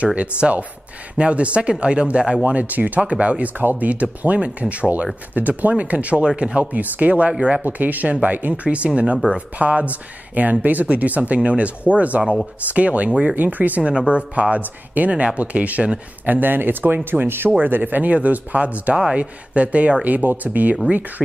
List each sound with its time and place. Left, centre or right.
0.0 s speech: right
2.4 s speech: right
6.7 s speech: right
16.3 s speech: right